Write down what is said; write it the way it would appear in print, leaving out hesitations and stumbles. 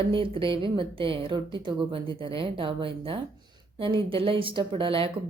Paneer gravy ಮತ್ತು ರೊಟ್ಟಿ ತೊಗೊಬಂದಿದ್ದಾರೆ ಡಾಬಾಯಿಂದ. ನಾನು ಇದೆಲ್ಲ ಇಷ್ಟಪಡಲ್ಲ, ಯಾಕೋ.